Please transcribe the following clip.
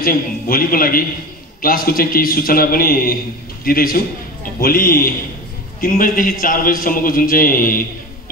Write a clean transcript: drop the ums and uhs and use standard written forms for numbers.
चाहिँ भोलिको लागि क्लासको चाहिँ केही सूचना पनि दिँदैछु। भोलि 3 बजीदेखि 4 बजीसम्मको जुन चाहिँ।